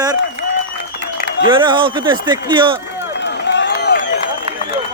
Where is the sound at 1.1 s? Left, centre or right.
Left.